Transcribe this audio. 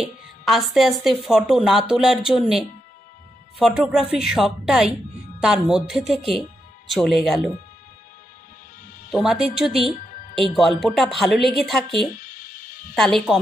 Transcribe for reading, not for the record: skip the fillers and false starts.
আস্তে আস্তে ফটো না তোলার জন্যে ফটোগ্রাফির শখটাই তার মধ্যে থেকে চলে গেল। তোমাদের যদি এই গল্পটা ভালো লেগে থাকে তাহলে।